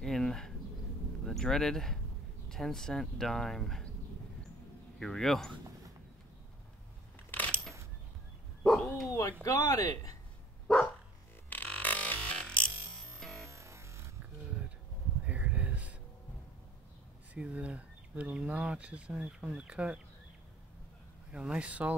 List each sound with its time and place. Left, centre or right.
0.0 s bird: centre
1.2 s speech: centre
4.9 s speech: centre
7.2 s a sound: centre
8.6 s bow-wow: centre
9.4 s speech: left
11.5 s music: left; by 13.5 s centre
13.5 s music: right
14.4 s a sound: centre
17.3 s speech: centre
21.3 s speech: centre